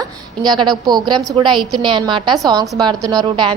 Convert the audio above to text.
ఇంకా అక్కడ ప్రోగ్రామ్స్ కూడా అవుతున్నాయి అనమాట. సాంగ్స్ పాడుతున్నారు, డ్యాన్స్.